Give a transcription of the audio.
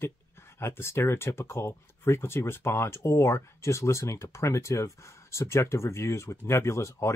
at the stereotypical frequency response or just listening to primitive subjective reviews with nebulous